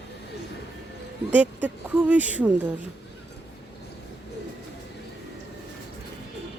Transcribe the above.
দেখতে খুবই সুন্দর।